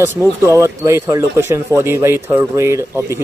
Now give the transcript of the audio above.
Let's move to our very third location for the very third raid of the